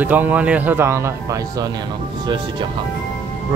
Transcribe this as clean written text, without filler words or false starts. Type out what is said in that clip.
高安列车长了，112年了，10月19号。